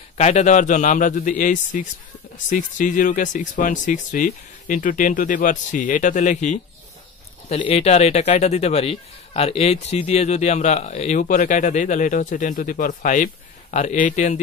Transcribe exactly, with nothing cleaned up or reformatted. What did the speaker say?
কাইটা দেওয়ার জন্য আমরা যদি এই six six three জিরোকে six point six three into ten to the power three এটাতে লিখি, তাহলে এইটা আর এটা কাইটা দিতে পারি। আর এই থ্রি দিয়ে যদি আমরা এই উপরে কাইটা দিই, তাহলে এটা হচ্ছে ten to the power five, আর এই টেন।